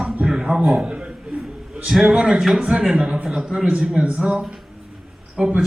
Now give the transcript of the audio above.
사퇴를 하고 세 번은 경선에 나갔다가 떨어지면서 엎어.